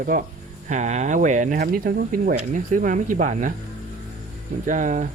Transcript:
แล้วก็หาแหวนนะครับ นี่ทั้งเป็นแหวนเนี่ยซื้อมาไม่กี่บาทนะ เหมือนจะ